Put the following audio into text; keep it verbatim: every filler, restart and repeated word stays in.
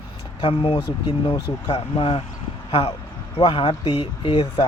ธัมโมสุจิณโณ สุขะมาหะวะหาติ เอสะ